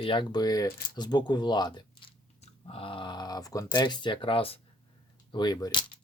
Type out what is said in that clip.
Якби з боку влади. В контексті якраз виборів.